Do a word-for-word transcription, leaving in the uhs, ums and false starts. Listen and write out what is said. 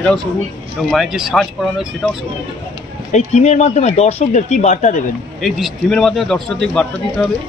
সেটাও সবুজ এবং মায়ের যে সাজ পরানো হয় সেটাও সবুজ। এই থিমের মাধ্যমে দর্শকদের কি বার্তা দেবেন? এই থিমের মাধ্যমে দর্শকদের বার্তা দিতে হবে।